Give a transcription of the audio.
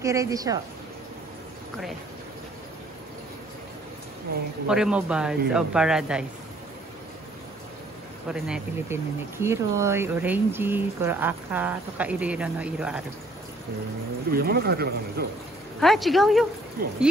綺麗でしょ。これ。これも Birds of Paradise。これね、フィリピンのね、黄色い、オレンジ、これ赤とかいろいろの色ある。でも山の中入ってなかったでしょ。はい、違うよ。